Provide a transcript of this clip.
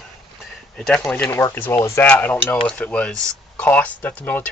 It definitely didn't work as well as that. I don't know if it was cost that the military